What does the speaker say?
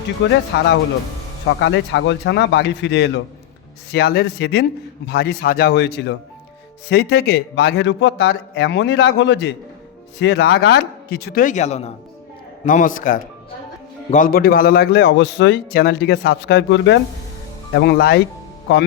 করে সারা হলো। সকালে ছাগলছানা বাড়ি ফিরে এলো। শিয়ালের সেদিন ভারী সাজা হয়েছিল। সেই থেকে বাঘের উপর তার এমনই রাগ হলো যে সে রাগ আর কিছুতেই গেল না। নমস্কার। গল্পটি ভালো লাগলে অবশ্যই চ্যানেলটিকে সাবস্ক্রাইব করবেন এবং লাইক, কমেন্ট।